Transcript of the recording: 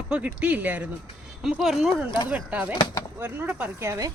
അപ്പോൾ കിട്ടിയില്ലായിരുന്നു. നമുക്ക് ഒരെണ്ണൂടുണ്ട്, അത് വെട്ടാവേ, ഒരെണ്ണൂടെ പറിക്കാവേ.